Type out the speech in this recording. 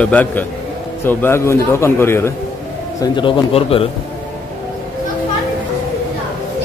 Bag. So bag ಒಂಜಿ token courier. So ಇಂಚ token ಕೊರ್ಪೇರು.